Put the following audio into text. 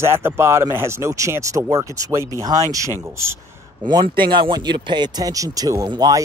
At the bottom, it has no chance to work its way behind shingles. One thing I want you to pay attention to and why